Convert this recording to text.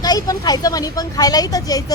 काही पण खायचं म्हणे, पण खायला इथंच यायचं.